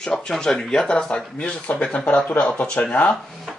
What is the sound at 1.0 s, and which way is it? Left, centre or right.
Speech, left.